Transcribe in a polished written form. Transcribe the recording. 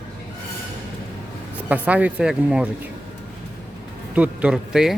Спасаються як можуть. Тут торти.